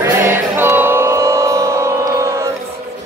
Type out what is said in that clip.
Red Horse.